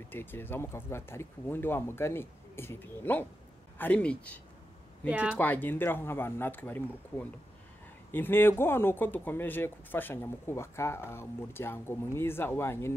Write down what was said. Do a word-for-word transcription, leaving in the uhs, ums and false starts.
Mukabitekerezaho mukavuga ati: "Ariko ubundi wa mugani ibi bintu harimo iki? Ni iki Yeah. twagenderaho nk'abantu natwe bari mu rukundo?" Intego ni uko dukomeje gufashanya mu kubaka ah, umuryango mwiza ubanye.